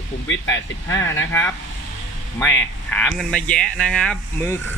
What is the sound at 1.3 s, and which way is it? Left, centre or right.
Speech, centre.